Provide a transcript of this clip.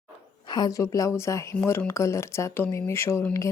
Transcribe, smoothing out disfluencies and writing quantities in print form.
हा जो ब्लाऊज आहे मरून कलरचा, तो मी मिशोवरून घेतला.